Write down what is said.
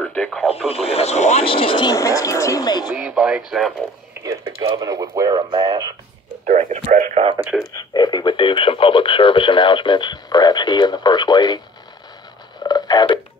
Dick Harpootlian of Watched his Team Penske teammates lead by example. If the governor would wear a mask during his press conferences, if he would do some public service announcements, perhaps he and the First Lady.